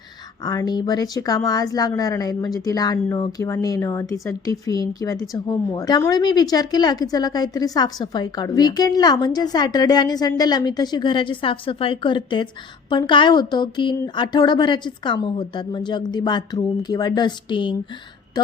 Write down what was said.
आणि बरेचशी कामं आज लागणार नाहीत, म्हणजे तिला आणणं किंवा नेणं, तिचं टिफिन किंवा तिचं होमवर्क. त्यामुळे मी विचार केला की चला काहीतरी साफसफाई काढू. वीकेंडला म्हणजे सॅटर्डे आणि संडेला मी तशी घराची साफसफाई करतेच, पण काय होतं की आठवडाभराचीच कामं होतात, म्हणजे अगदी बाथरूम किंवा डस्टिंग.